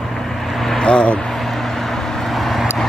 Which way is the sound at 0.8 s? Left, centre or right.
Centre.